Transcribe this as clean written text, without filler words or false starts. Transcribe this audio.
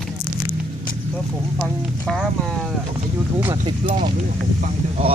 ก็ผมฟังฟ้ามาในยูทูบมา10 รอบนี่ผมฟังจน